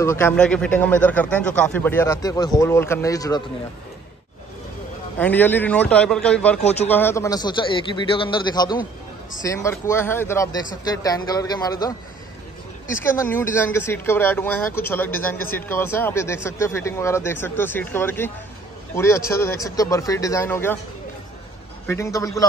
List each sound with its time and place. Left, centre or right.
0.0 s speech: centre
5.2 s a man's voice: centre
12.9 s speech: centre
15.0 s a man's voice: left
15.5 s speech: centre
21.8 s speech: centre